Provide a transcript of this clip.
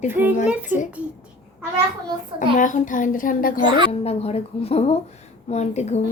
ঘুমাচ্ছে। আমরা এখন ঠান্ডা ঠান্ডা ঘরে ঘুমাবো। মন্টি ঘুম।